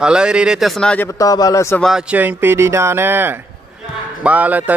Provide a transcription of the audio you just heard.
ឥឡូវរីករាយទស្សនាជាបន្តបាទ ឥឡូវសេវាចេញពីឌីណាណែបាទ ឥឡូវទៅ។